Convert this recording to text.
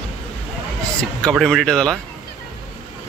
ಸಿಕ್ಕಾಪಟ್ಟೆ ಹ್ಯೂಮಿಡಿಟಿ ಅದಲ್ಲ.